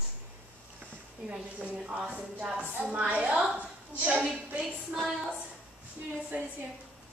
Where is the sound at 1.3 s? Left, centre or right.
Right.